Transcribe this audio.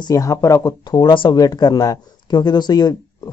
यहाँ पर आपको थोड़ा सा वेट करना है, क्योंकि दोस्तों ये